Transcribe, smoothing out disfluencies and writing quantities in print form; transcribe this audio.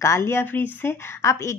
निकाल लिया फ्रिज से। आप एक।